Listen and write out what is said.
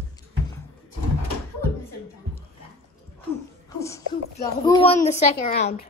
Who would miss a dunk like that? Who won the second round?